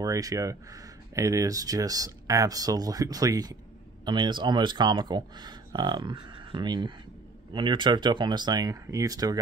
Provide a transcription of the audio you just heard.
Ratio. It is just absolutely, I mean, it's almost comical. I mean, when you're choked up on this thing, you've still got